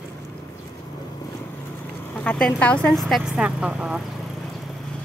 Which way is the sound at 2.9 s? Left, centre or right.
Centre.